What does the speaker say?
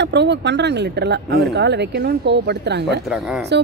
Provoke பண்றாங்க லிட்டரலா. அவர் காலை வைக்கணும்னு கோவப்படுத்துறாங்க. ஸோ.